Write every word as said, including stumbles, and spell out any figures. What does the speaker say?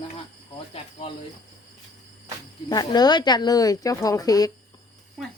นะฮะ ขอจัดก่อนเลย จัดเลยจัดเลยเจ้าของเค้ก ไม่